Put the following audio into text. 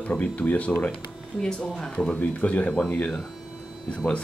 Probably 2 years old, right? 2 years old, huh? Probably because you have 1 year. It's about.